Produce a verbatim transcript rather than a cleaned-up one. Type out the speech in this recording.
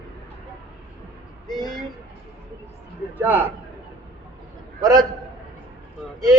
तीन, चार, परत.